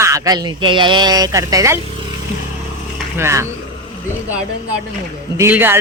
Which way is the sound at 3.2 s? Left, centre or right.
Centre.